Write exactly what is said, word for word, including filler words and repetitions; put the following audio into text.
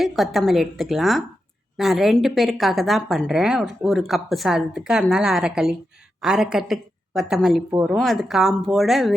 கொத்தமல்லி எடுத்துக்கலாம். நான் ரெண்டு பேருக்காக தான் பண்ணுறேன் ஒரு கப்பு சாதத்துக்கு. அதனால் அரை களி அரைக்கட்டு கொத்தமல்லி போதும். அது காம்போடு.